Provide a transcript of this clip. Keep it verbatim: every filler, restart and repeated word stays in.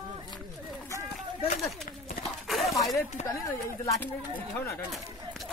বাইরে তুই লাঠি।